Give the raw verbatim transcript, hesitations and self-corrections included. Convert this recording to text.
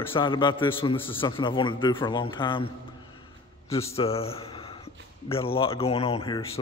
Excited about this one. This is something I've wanted to do for a long time. Just uh, got a lot going on here, so.